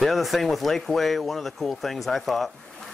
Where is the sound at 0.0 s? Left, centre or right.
Centre.